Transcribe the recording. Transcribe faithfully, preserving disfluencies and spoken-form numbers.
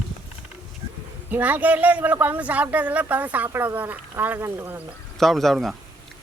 என் வாழ்க்கையில் இது போல் குழம்பு சாப்பிட்டதில்ல, இப்போ தான் சாப்பிட போகிறேன் வாழைத்தண்டு குழம்பு. சாப்பிடு சாப்பிடுங்க.